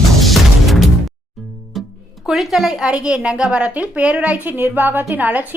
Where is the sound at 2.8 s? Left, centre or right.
Centre.